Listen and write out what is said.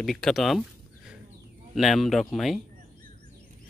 বিখ্যাত আম ন্যাম ডকমাই।